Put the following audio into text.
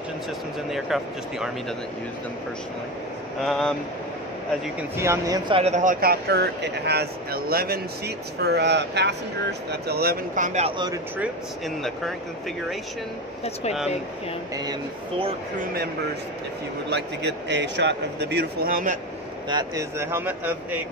Systems in the aircraft, just the Army doesn't use them personally. As you can see on the inside of the helicopter, it has 11 seats for passengers. That's 11 combat loaded troops in the current configuration. That's quite big, yeah. And 4 crew members. If you would like to get a shot of the beautiful helmet, that is the helmet of a